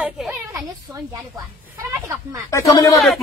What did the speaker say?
O yɛrɛ bɛ ka ne sɔn ja de quoi. Sarama tɛ ka kuma. Ɛ, kamelenma bɛ.